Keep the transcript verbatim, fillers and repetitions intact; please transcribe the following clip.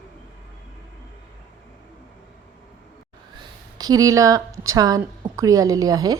खिरीला छान उकळी आलेली आहे.